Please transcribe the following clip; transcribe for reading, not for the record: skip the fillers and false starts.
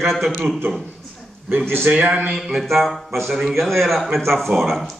Grato a tutto. 26 anni, metà passati in galera, metà fora.